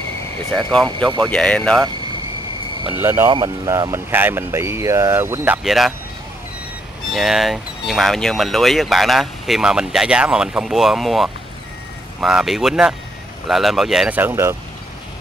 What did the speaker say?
Thì sẽ có một chốt bảo vệ lên đó. Mình lên đó mình khai mình bị quýnh đập vậy đó. Nhưng mà như mình lưu ý các bạn đó, khi mà mình trả giá mà mình không mua mà bị quýnh á là lên bảo vệ nó xử không được.